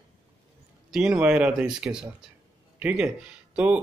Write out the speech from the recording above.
तीन वायर आते हैं इसके साथ, ठीक है। तो।